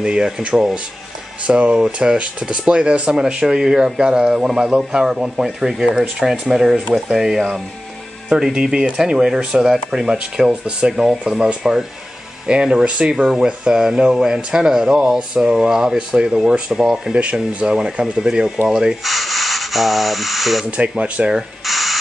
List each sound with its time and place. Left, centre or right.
0.0 s speech: centre
17.1 s speech: right
19.0 s speech: centre
20.9 s speech: right
21.6 s a sound: centre